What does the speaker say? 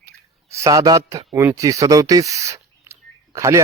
6 दात, उंची 37, खाली.